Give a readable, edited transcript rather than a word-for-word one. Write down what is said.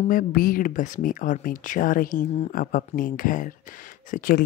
मैं भीड़ बस में और मैं जा रही हूँ अब अपने घर। सो चलिए।